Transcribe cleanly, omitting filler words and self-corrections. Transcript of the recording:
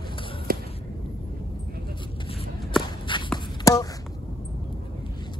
Up.